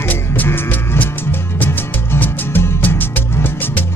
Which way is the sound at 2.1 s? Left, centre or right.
Left.